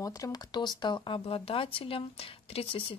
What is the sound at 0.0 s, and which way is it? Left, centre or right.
Speech, left.